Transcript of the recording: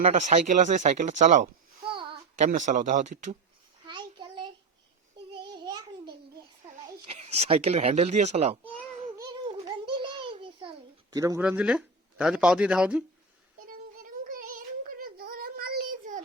একটা সাইকেল আছে, সাইকেলটা চালাও। কেমনে চালাও দেখো তো একটু। সাইকেলে এই যে হ্যান্ডেল দিয়ে চালাই। সাইকেলের হ্যান্ডেল দিয়ে চালাও? এরম এরম ঘুরান দিলে এই যে চলে। কিরম ঘুরান দিলে? তাহলে পাও দিয়ে দেখাও দি। এরম এরম করে এরম করে জোরে মারলে।